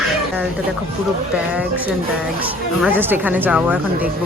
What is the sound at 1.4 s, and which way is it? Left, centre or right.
Speech, centre.